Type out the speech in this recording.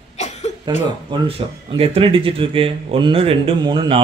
தங்கம் ஒரு நிமிஷம். அங்கே எத்தனை டிஜிட் இருக்குது? 1 2 3 4.